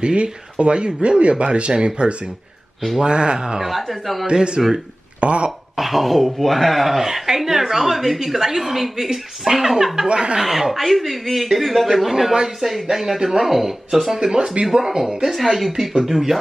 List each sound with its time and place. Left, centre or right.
0.0 s speech: right
3.6 s a man's voice: centre
4.3 s speech: right
4.6 s a woman's voice: centre
5.2 s speech: right
5.8 s a man's voice: centre
10.0 s speech: right
10.4 s a man's voice: centre
14.2 s a woman's voice: centre
15.4 s a man's voice: centre